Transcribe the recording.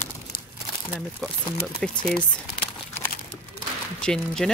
And then we've got some McVitie's ginger.